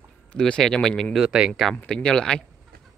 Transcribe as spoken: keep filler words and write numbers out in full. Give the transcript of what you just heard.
Đưa xe cho mình, mình đưa tiền cầm tính theo lãi.